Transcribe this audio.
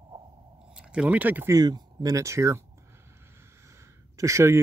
Okay, let me take a few minutes here to show you